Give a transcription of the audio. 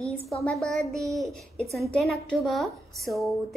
For my birthday. It's on 10 October. So.